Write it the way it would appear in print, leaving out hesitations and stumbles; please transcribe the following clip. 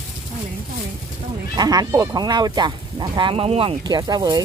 อาหารโปรดของเราจ้ะนะคะมะม่วงเขียวเสวย